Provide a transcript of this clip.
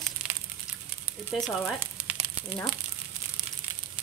It tastes alright enough.